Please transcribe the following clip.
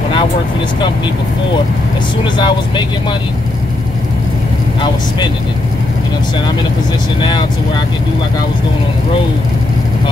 When I worked for this company before, as soon as I was making money, I was spending it. You know what I'm saying? I'm in a position now to where I can do like I was doing on the road.